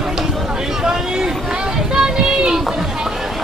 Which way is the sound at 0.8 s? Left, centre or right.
Centre.